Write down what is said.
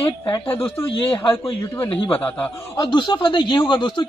एक फैक्ट है दोस्तों, ये हर कोई यूट्यूबर नहीं बताता। और दूसरा फायदा ये होगा दोस्तों।